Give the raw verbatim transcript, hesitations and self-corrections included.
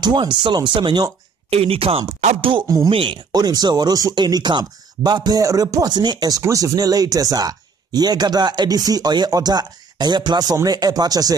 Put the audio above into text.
Antoine Serlom Semenyo ɛni camp. Abdul Mumin onim sɛ wɔde nso ɛni camp. Baapɛ report ne exclusive ne latest a yɛgada ɛde fi ɔyɛ ɔda ɛyɛ platform ne ɛpa kyɛ sɛ.